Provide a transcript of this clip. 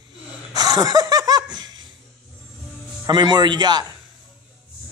How many more you got?